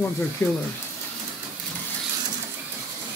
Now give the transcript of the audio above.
Ones are killer.